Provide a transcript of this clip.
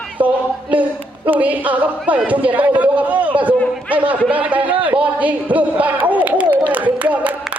2-1ลูกนี้ครับไม่ชุบเกียรติต้องลงไปดูครับประสุให้มาสุนัขแต่บอลยิงพลุบไปโอ้โหแม่สุดยอดครับ